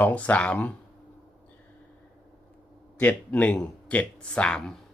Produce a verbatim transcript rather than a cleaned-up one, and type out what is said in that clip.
องสาม เจ็ดหนึ่งเจ็ดสาม